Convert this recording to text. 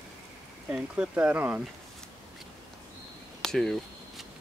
And clip that on to